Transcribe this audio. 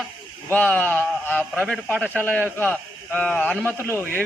private పాఠశాల యొక్క అనుమతులు ఏ